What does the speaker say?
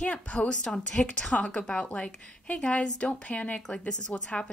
Can't post on TikTok about like, hey guys, don't panic, like this is what's happening.